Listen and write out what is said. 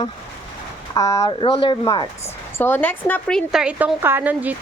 Roller marks. So, next na printer, itong Canon.